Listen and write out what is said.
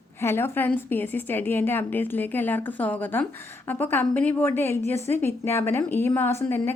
Hello friends, PSC study and അപ്ഡേറ്റ്സിലേക്ക് എല്ലാവർക്കും സ്വാഗതം. അപ്പോൾ company board LGS വിജ്ഞാപനം ഈ മാസം തന്നെ.